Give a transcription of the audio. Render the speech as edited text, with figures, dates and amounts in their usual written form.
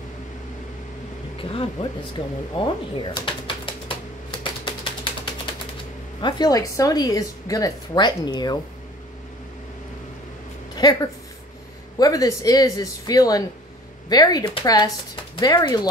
God, what is going on here? I feel like somebody is going to threaten you. Whoever this is, is feeling very depressed, very